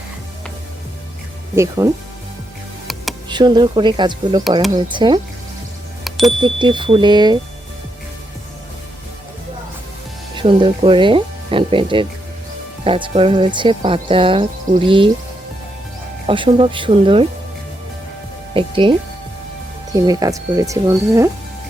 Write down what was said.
দেখুন, সুন্দর করে কাজগুলো করা হয়েছে। প্রত্যেকটি ফুলে সুন্দর করে হ্যান্ড পেন্টেড কাজ করা হয়েছে। পাতা, কুড়ি, অসম্ভব সুন্দর একটি থিমে কাজ করেছে বন্ধুরা।